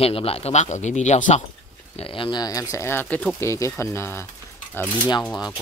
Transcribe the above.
Hẹn gặp lại các bác ở cái video sau. Em sẽ kết thúc cái phần video.